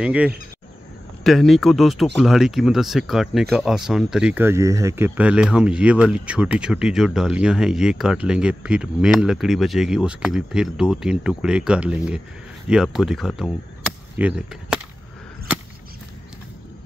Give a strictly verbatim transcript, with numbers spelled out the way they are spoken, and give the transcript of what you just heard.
लेंगे। टहनी को दोस्तों कुल्हाड़ी की मदद से काटने का आसान तरीका ये है कि पहले हम ये वाली छोटी छोटी जो डालियां हैं ये काट लेंगे, फिर मेन लकड़ी बचेगी उसके भी फिर दो तीन टुकड़े कर लेंगे। ये आपको दिखाता हूँ, ये देखें।